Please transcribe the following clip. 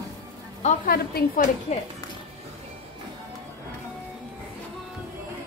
All kind of thing for the kids.